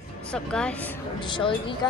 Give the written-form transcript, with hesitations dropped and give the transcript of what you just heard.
What's up, guys? I'm just showing you guys.